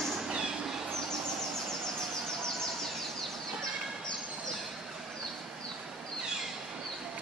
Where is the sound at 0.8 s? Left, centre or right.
Centre.